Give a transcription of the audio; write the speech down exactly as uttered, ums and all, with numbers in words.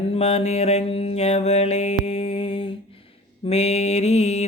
നന്മ നിറഞ്ഞവളേ മേരി.